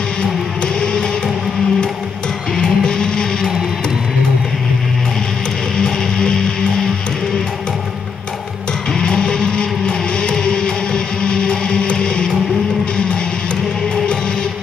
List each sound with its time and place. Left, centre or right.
0.7 s music: centre
2.6 s music: centre
8.9 s music: centre